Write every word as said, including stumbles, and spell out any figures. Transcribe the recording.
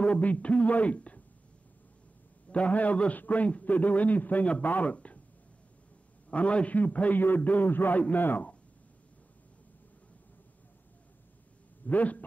Will be too late to have the strength to do anything about it unless you pay your dues right now. This